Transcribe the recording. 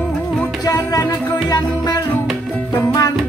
Jaran goyang melu teman.